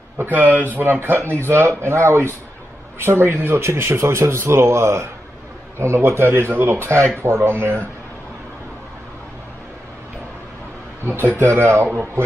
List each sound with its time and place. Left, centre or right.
0.2 s speech: right
11.1 s speech: right